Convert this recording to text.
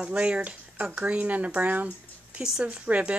Layered a green and a brown piece of ribbon.